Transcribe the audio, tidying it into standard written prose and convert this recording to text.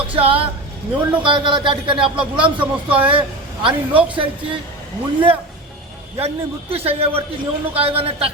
पक्ष हा निवडणूक आयोगाला त्या ठिकाणी आपला गुलाम समजतो आहे आणि लोकशाहीची मूल्य यांनी मृत्यूशय्येवरती निवडणूक आयोगाने.